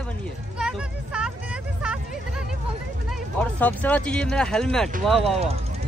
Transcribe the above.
बनिए। तो और सबसे बड़ा चीज़ ये मेरा हेलमेट, वाह वाह वाह।